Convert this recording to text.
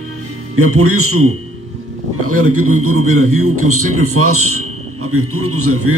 E é por isso, galera aqui do Enduro Beira Rio, que eu sempre faço a abertura dos eventos.